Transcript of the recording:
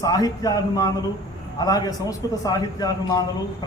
సాహిత్యాభిమానులు, అలాగే సంస్కృత సాహిత్యాభిమానులు.